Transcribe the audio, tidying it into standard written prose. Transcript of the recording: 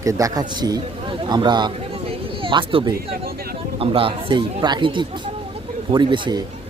দেখাচ্ছি আমরা বাস্তবে আমরা সেই প্রাকৃতিক পরিবেশে।